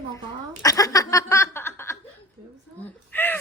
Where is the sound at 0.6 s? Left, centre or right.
Centre.